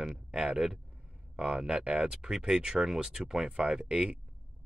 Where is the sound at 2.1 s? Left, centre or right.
Centre.